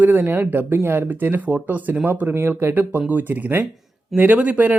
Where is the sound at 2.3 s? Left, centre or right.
Right.